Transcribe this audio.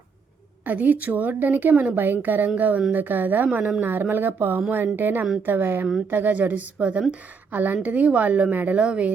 అది చూడడానికే మనకు భయంకరంగా ఉంది కదా. మనం నార్మల్గా పాము అంటేనే అంతగా జడిసిపోతాం. అలాంటిది వాళ్ళు మెడలో.